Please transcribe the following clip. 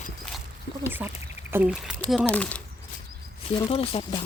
โทรศัพท์อันเครื่องนั้น เสียงโทรศัพท์ดัง